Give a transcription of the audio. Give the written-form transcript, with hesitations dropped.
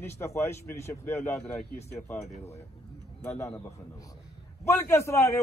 نشته، خواهش مې نشته، خدای اولاد راکړي، استغفار ډېر وایه، د الله نه بخښنه وغواړه. بل کس راغی.